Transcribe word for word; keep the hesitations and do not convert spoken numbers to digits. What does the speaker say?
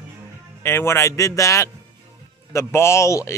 And when I did that, the ball